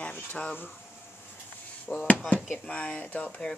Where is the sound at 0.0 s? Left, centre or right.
Left.